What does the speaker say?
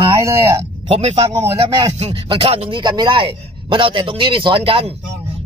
หายเลยอ่ะผมไม่ฟังมาหมดแล้วแม่งมันข้ามตรงนี้กันไม่ได้ มันเอาแต่ตรงนี้ไปสอนกัน ต้องครับ